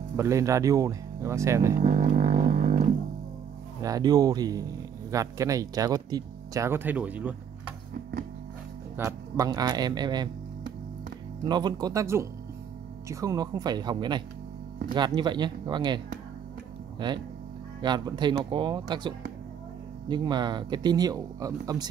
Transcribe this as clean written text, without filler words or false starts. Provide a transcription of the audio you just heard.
Bật lên radio này, các bác xem này. Radio thì gạt cái này chả có thay đổi gì luôn. Gạt băng AM FM nó vẫn có tác dụng chứ không, nó không phải hỏng cái này. Gạt như vậy nhé các bác nghe. Đấy, gạt vẫn thấy nó có tác dụng, nhưng mà cái tín hiệu âm.